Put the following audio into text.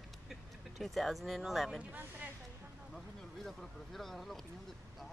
2011. No se me olvida, pero prefiero agarrar la opinión de.